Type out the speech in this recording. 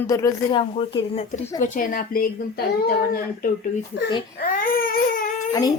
दररोज जरी आंघोळ केली ना तरी त्वचा आहे ना आपली एकदम ताजी तवाने आणि टवटवीत होते. आणि.